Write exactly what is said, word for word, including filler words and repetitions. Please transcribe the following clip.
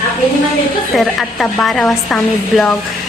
तर आत्ता बारा वाजता आम्ही ब्लॉग.